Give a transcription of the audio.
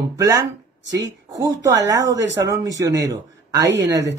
Plan, ¿sí? Justo al lado del Salón Misionero, ahí en el